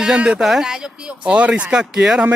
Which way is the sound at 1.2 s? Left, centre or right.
Centre.